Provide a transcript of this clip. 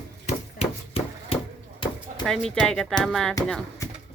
ใครมีใจก็ตามมาพี่น้อง